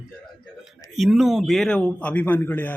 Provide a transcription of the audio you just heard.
ಜಗತ್ತಿನಾಗ. ಇನ್ನೂ ಬೇರೆ ಅಭಿಮಾನಿಗಳು ಯಾರು?